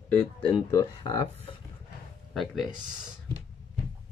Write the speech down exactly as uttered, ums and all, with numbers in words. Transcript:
It into half like this.